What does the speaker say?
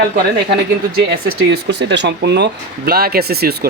খেয়াল করেন, এখানে কিন্তু যে এসএসটা ইউজ করছে এটা সম্পূর্ণ black SS use করছে।